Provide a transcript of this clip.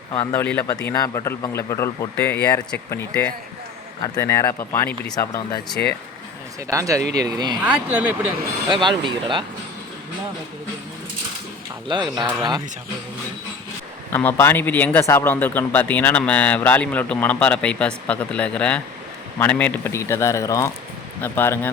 வந்த வழியில் பார்த்தீங்கன்னா பெட்ரோல் பங்கில் பெட்ரோல் போட்டு ஏரை செக் பண்ணிவிட்டு அடுத்து நேராக இப்போ பானிபூரி சாப்பிட வந்தாச்சு. சரி, டான்ஸ் ஆடி வீடியோ எடுக்கிறேன். ஆட்டு எல்லாமே எப்படி? அதான் பாடு பிடிக்கிறடா, நல்லா இருக்குண்டா. நம்ம பானிபூரி எங்கே சாப்பிட வந்திருக்கோன்னு பார்த்தீங்கன்னா நம்ம விராலிமலை டு மணப்பாறை பைபாஸ் பக்கத்தில் இருக்கிற மணமேட்டுப்பட்டிக்கிட்ட தான் இருக்கிறோம். இந்த பாருங்கள்.